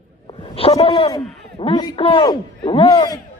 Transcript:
సమయం మీకు.